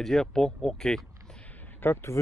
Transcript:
Идея по-окей. Както